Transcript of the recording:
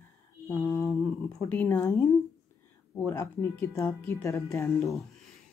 49 और अपनी किताब की तरफ ध्यान दो।